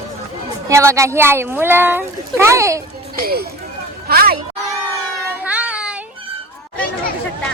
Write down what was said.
हे बघा, ही आहे मुलं. काय? हाय. हाय. मित्रांनो, बघू शकता.